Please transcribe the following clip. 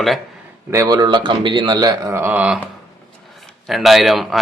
ഇതേപോലുള്ള കമ്പനി നല്ല 2000.